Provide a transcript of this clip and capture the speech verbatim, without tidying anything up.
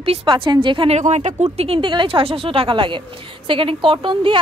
Piece পাচ্ছেন, যেখানে এরকম একটা কুর্তি কিনতে গেলে ছয় সাতশো টাকা লাগে, সেখানে কটন দিয়ে।